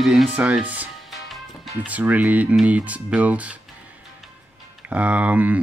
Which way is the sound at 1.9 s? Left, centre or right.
Right.